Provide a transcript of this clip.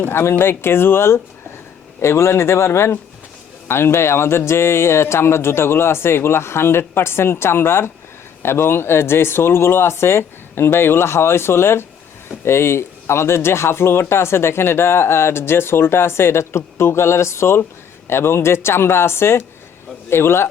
আমিন ভাই, ক্যাজুয়াল এগুলো নিতে পারবেন। আমিন ভাই, আমাদের যে চামড়ার জুতাগুলো আছে এগুলো 100% চামড়ার, এবং যে সোলগুলো আছে আমিন ভাই এগুলো হাওয়াই সোলের। এই আমাদের যে হাফ লোভারটা আছে দেখেন, এটা আর যে সোলটা আছে এটা টু কালারের সোল, এবং যে চামড়া আছে এগুলা।